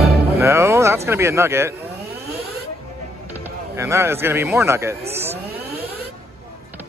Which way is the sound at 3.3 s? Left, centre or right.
Centre.